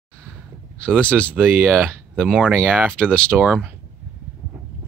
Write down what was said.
So this is the morning after the storm.